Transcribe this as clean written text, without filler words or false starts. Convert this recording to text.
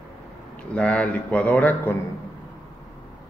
La licuadora con